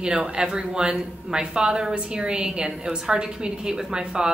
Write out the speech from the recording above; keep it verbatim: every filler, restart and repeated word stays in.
You know, everyone, my father was hearing, and it was hard to communicate with my father.